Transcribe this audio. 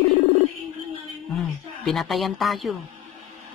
Pinatayan tayo.